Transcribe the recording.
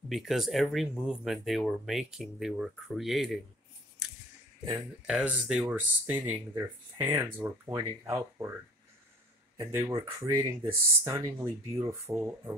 Because every movement they were making, they were creating. And as they were spinning, their hands were pointing outward. And they were creating this stunningly beautiful